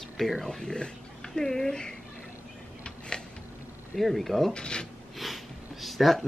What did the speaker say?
Barrel here. There we go. Step.